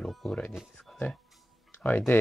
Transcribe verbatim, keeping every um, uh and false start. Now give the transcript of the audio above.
ろくぐらいでいいですかね。はい。で、